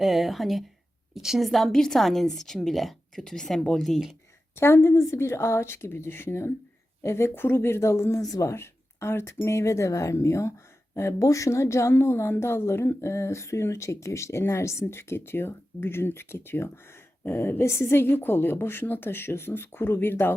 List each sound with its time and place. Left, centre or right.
0.0 s a woman's voice: centre
4.5 s a woman's voice: left
8.2 s speech: left
8.4 s a woman's voice: left